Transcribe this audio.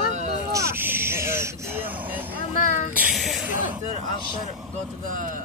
Kilometer after go to the.